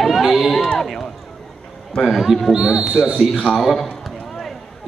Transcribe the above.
ลูกนี้ แม่ญี่ปุ่นนั้นเสื้อสีขาวครับ